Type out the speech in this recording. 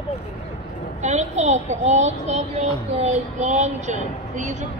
Final call for all 12-year-old girls long jump. Please report.